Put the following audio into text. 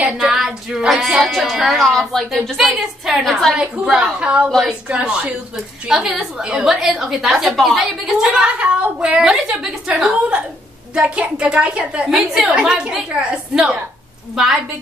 Cannot dress. It's such a turn off. Like, they're just biggest turn off. It's like, who the hell wears dress shoes with jeans? Okay, this what is okay? That's your is that your biggest turn off? Who the hell wears? What is your biggest turn off? That can't. A guy can't. Me too. My can't dress. No. Yeah. My big.